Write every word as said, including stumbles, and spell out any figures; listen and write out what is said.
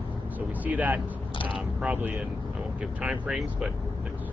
So we see that um, probably in, I won't give time frames, but next.